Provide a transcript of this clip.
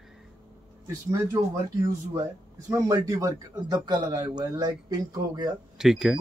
इसमें जो work use हुआ है, इसमें मल्टी वर्क दबका लगाया हुआ है, लाइक पिंक हो गया, ठीक है।